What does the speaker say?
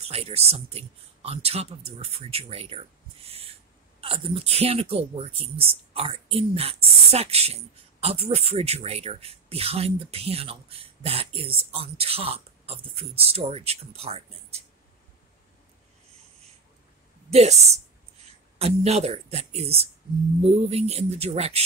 Plate or something on top of the refrigerator. The mechanical workings are in that section of refrigerator behind the panel that is on top of the food storage compartment. This, another that is moving in the direction.